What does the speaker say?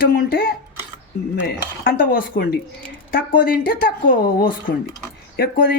ఇష్టం ఉంటే అంత పోసుకోండి, తక్కువ తింటే తక్కువ పోసుకోండి, ఎక్కువ.